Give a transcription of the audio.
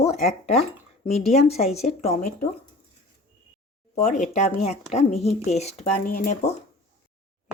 একটা মিডিয়াম সাইজের টমেটো। পর এটা আমি একটা মিহি পেস্ট বানিয়ে নেব।